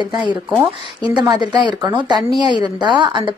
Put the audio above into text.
தான் இருக்கும். இந்த மாதிரி தான் இருக்கணும். தண்ணியாக இருந்தால் அந்த